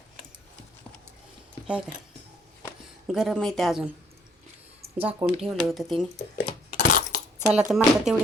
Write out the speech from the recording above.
हे का गरम आहे ते अजून, झाकून ठेवलं होतं तिने. चला तर मग आता तेवढे.